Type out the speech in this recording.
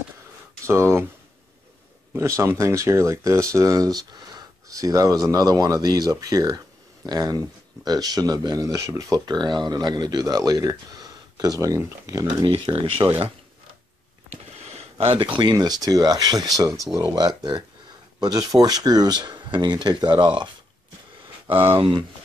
So there's some things here like this is, see, that was another one of these up here, and it shouldn't have been, and this should be flipped around, and I'm going to do that later, because if I can get underneath here, I can show you. I had to clean this too, actually, so it's a little wet there. But just 4 screws, and you can take that off.